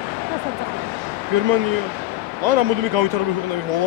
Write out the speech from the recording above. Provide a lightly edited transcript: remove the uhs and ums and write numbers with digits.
და სად წახვიდეთ? გერმანია. ან რამოდენიმე განვითარებული ქვეყნები.